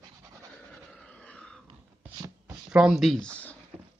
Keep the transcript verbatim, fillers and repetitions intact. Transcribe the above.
From these.